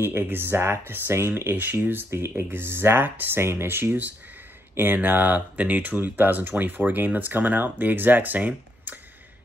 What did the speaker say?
The exact same issues in the new 2024 game that's coming out. The exact same.